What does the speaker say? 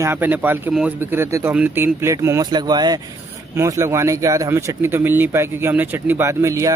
यहाँ पे नेपाल के मोमोज बिक रहे थे तो हमने 3 प्लेट मोमोज लगवाए। मोमोज लगवाने के बाद हमें चटनी तो मिल नहीं पाई क्योंकि हमने चटनी बाद में लिया।